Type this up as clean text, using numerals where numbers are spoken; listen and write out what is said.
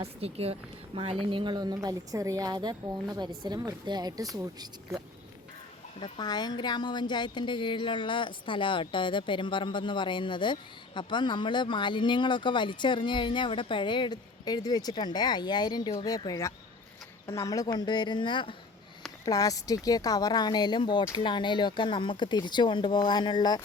Plastic മാലിന്യങ്ങളൊന്നും വലിച്ചെറിയാതെ പോകുന്ന പരിസരം വൃത്തിയായിട്ട് സൂക്ഷിക്കുക. ഇവിടെ പായം ഗ്രാമപഞ്ചായത്തിന്റെ കീഴിലുള്ള സ്ഥലമാണ് കേട്ടോ ഇത് പെരുമ്പറമ്പെന്ന് പറയുന്നത്. അപ്പം നമ്മൾ മാലിന്യങ്ങളൊക്കെ വലിച്ചെറിഞ്ഞു കഴിഞ്ഞാൽ ഇവിടെ പിഴ എഴുതി വെച്ചിട്ടുണ്ട്, 5000 രൂപയാണ് പിഴ. അപ്പം നമ്മൾ കൊണ്ടുവരുന്ന പ്ലാസ്റ്റിക് കവറാണേലും ബോട്ടിലാണേലും ഒക്കെ നമുക്ക് തിരിച്ചു കൊണ്ടുപോകാനുള്ള.